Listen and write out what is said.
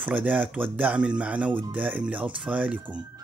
المفردات والدعم المعنوي الدائم لأطفالكم.